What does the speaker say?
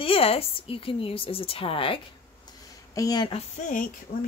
This you can use as a tag. And I think, let me